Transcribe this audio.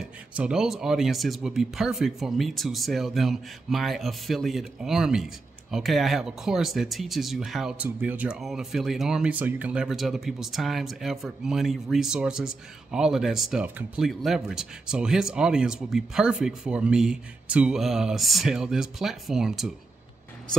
So those audiences would be perfect for me to sell them my affiliate armies. Okay, I have a course that teaches you how to build your own affiliate army so you can leverage other people's times, effort, money, resources, all of that stuff, complete leverage. So his audience would be perfect for me to sell this platform to. So